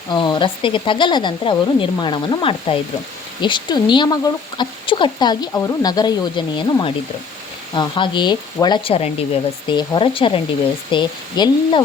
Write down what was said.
ರಸ್ತೆಗೆ ತಗಲದಂತೆ ಅವರು ನಿರ್ಮಾಣವನ್ನು ಮಾಡ್ತಾಯಿದ್ರು. ಎಷ್ಟು ನಿಯಮಗಳು ಅಚ್ಚುಕಟ್ಟಾಗಿ ಅವರು ನಗರ ಯೋಜನೆಯನ್ನು ಮಾಡಿದರು. ಹಾಗೆಯೇ ಒಳಚರಂಡಿ ವ್ಯವಸ್ಥೆ, ಹೊರಚರಂಡಿ ವ್ಯವಸ್ಥೆ ಎಲ್ಲ.